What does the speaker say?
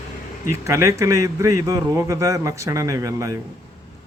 ಈ ಕಲೆ ಕಲೆ ಇದ್ದರೆ ಇದು ರೋಗದ ಲಕ್ಷಣನೇ ಇವೆಲ್ಲ ಇವು.